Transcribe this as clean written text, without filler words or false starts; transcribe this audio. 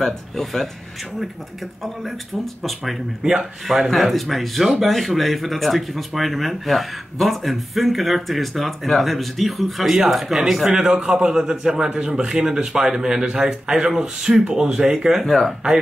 Vet, heel vet. Persoonlijk, wat ik het allerleukst vond, was Spider-Man. Ja, Spider-Man. Dat is mij zo bijgebleven, dat stukje van Spider-Man. Wat een fun karakter is dat. En wat hebben ze die goed gast Ja, en ik vind het ook grappig dat het, zeg maar, het is een beginnende Spider-Man. Dus hij is ook nog super onzeker. Hij